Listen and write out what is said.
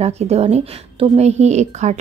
રાખી દેવાની. તો મેં અહીં એક ખાટલા.